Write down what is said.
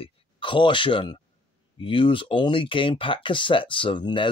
Caution! Use only Gamepak cassettes of NES